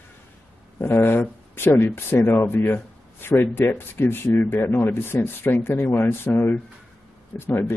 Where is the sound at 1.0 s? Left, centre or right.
Left.